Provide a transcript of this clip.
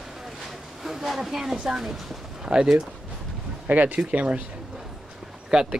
Who got a Panasonic? I do. I got two cameras. Got the